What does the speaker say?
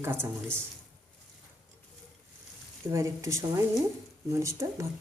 কাঁচামরিচ। এবার একটু সময় নিয়ে মরিচটা।